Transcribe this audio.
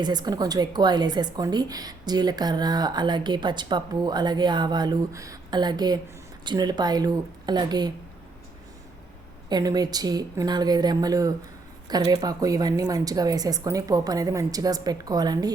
వేసేసుకొని కొంచెం ఎక్కువ ఆయిల్ వేసేసుకోండి. జీలకర్ర, అలాగే పచ్చిపప్పు, అలాగే ఆవాలు, అలాగే చిన్నులపాయలు, అలాగే ఎండుమిర్చి, 4-5 రెమ్మలు కరివేపాకు, ఇవన్నీ మంచిగా వేసేసుకొని పోపు అనేది మంచిగా పెట్టుకోవాలండి.